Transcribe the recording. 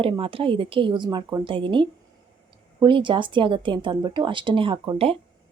ಮಾತ್ರ ಇದಕ್ಕೆ ಯೂಸ್ ಮಾಡ್ಕೊತಾ ಇದ್ದೀನಿ. ಹುಳಿ ಜಾಸ್ತಿ ಆಗುತ್ತೆ ಅಂತ ಅಂದ್ಬಿಟ್ಟು ಅಷ್ಟನ್ನೇ ಹಾಕ್ಕೊಂಡೆ.